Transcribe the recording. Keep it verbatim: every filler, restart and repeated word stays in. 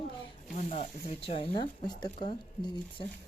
Вона звичайна, ось така, дивіться.